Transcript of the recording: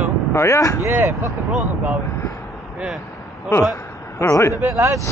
Oh yeah? Yeah, fucking right I'm going. Yeah. All right. All right. See you in a bit, lads.